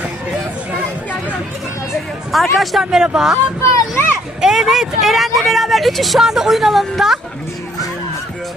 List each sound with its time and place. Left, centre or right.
2.3 s a man's voice: centre
3.6 s a child's voice: left
4.4 s speech: centre